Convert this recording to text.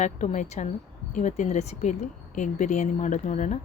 Back to my channel. ಇವತ್ತಿನ ರೆಸಿಪಿಯಲ್ಲಿ egg biryani ಮಾಡೋದು ನೋಡೋಣ.